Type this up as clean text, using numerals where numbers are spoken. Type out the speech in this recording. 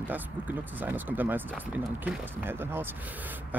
Das gut genug zu sein, das kommt dann meistens aus dem inneren Kind, aus dem Elternhaus.